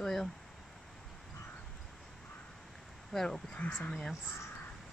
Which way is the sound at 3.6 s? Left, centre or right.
Left.